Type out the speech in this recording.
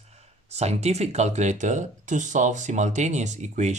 Scientific calculator to solve simultaneous equations.